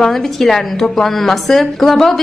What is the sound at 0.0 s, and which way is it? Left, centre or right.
A woman's voice, centre.